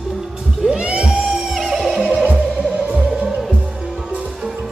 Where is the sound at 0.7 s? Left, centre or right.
Right.